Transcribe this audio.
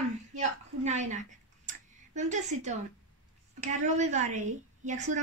Jo, chutná jinak. Vemte si to. Karlovy Vary, jak jsou tam.